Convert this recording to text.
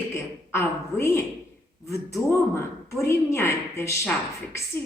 А ви вдома порівняйте шарфик свій.